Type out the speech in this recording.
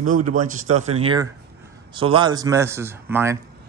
Moved a bunch of stuff in here. So a lot of this mess is mine.